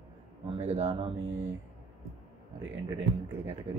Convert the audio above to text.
මම මේක දානවා මේ හරි එන්ටර්ටේන්මන්ට් කියලා කැටගරි.